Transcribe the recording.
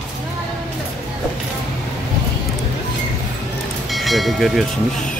Şöyle görüyorsunuz.